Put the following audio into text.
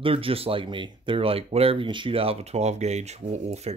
They're just like me. They're like, whatever you can shoot out of a 12 gauge, we'll figure.